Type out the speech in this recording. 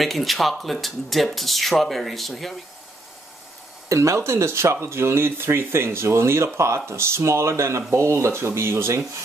Making chocolate dipped strawberries. So here we go. In melting this chocolate, you'll need three things. You will need a pot smaller than a bowl that you'll be using.